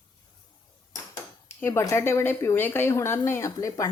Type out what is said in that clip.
हे बटाटे वडे पिवळे काही होणार नाही, आपले.